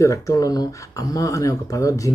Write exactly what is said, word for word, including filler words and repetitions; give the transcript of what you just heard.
రక్తంలోనూ అమ్మ అనే ఒక పదం.